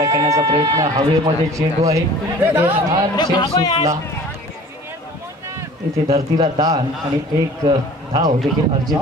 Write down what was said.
खेळण्याचा प्रयत्न, हवेमध्ये चेंडू आहे, लहान चेंडू सुटला. इथे धरतीला दान आणि एक धाव देखील अर्जित.